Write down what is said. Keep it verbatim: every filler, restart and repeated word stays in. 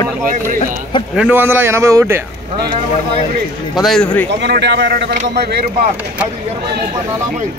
రెండు వందల ఎనభై ఒకటి పదహైదు ఫ్రీ. తొమ్మిది నూట యాభై రెండు వేల తొంభై వెయ్యి రూపాయలు పది ఇరవై ముప్పై నలభై.